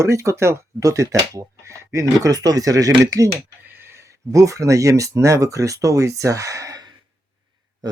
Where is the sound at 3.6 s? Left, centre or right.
Right.